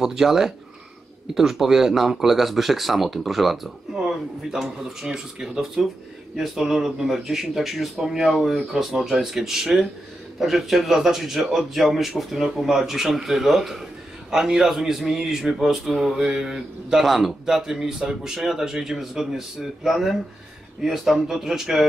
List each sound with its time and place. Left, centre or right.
0.0 s a man's voice: centre
4.5 s a man's voice: centre